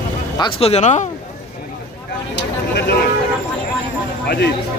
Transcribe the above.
ಹಾಕ್ಸ್ಕೋದೇನೋ?